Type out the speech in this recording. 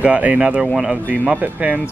Got another one of the Muppet pins.